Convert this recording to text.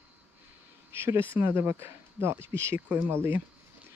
Şurasına da bak bir şey koymalıyım.